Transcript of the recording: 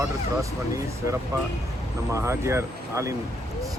Border cross பண்ணி சிறப்பாக நம்ம ஹாஜியார் ஆலிம்.